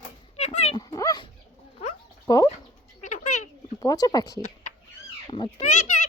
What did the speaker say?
কও পচা পাখি আমার।